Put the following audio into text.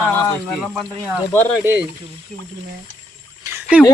இதெல்லாம் பண்றீங்க. பாருடா டேய்.